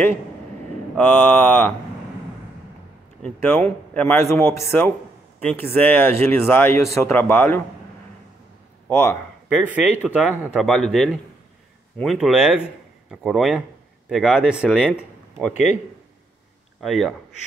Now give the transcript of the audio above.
Então é mais uma opção. Quem quiser agilizar aí o seu trabalho. Ó, perfeito, tá? O trabalho dele. Muito leve, a coronha. Pegada excelente, ok? Aí, ó.